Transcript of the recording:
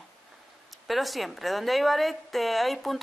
Pero siempre, donde hay vareta, hay punto.